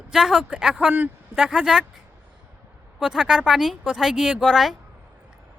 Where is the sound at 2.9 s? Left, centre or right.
Centre.